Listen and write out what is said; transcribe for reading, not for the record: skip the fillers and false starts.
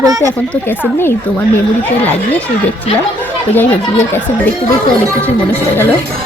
বলতে এখন তো ক্যাসেট নেই, তোমার মেমোরিতে লাগিয়ে সেই দেখছিলাম। তো যাই হোক, বিয়ের ক্যাসেট দেখতে দেখতে অনেক কিছু মনে পড়ে গেল।